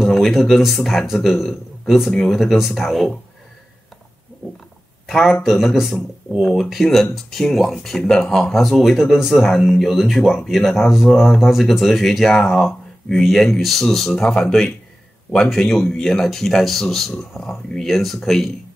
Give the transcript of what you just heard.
维特根斯坦这个歌词里面，维特根斯坦他的那个什么，我听人听网评的哈，他说维特根斯坦有人去网评了，他是说他是一个哲学家啊，语言与事实，他反对完全用语言来替代事实啊，语言是可以。